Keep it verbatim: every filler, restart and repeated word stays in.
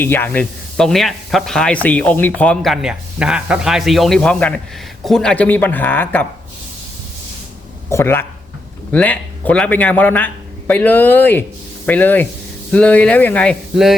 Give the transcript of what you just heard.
อีกอย่างหนึ่งตรงเนี้ยถ้าทายสี่องค์นี้พร้อมกันเนี่ยนะฮะถ้าทายสี่องค์นี้พร้อมกัน คุณอาจจะมีปัญหากับ คนรัก และคนรักเป็นไงมรณะ ไปเลย ไปเลย เลยแล้วยังไงเลย